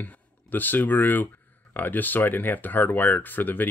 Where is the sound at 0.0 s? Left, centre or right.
Left.